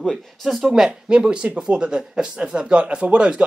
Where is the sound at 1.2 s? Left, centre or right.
Right.